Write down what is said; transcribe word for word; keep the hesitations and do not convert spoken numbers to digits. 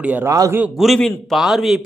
ராகு குருவின் பார்வையை.